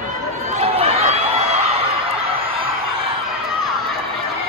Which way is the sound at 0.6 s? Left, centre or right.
Centre.